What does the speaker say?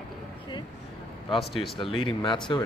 Bastu is the leading mezzo.